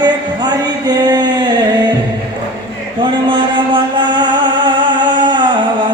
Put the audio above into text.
ખારી છે, પણ મારા વાલા.